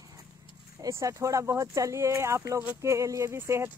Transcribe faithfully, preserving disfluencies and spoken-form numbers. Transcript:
ऐसा थोड़ा बहुत चलिए, आप लोगों के लिए भी सेहत।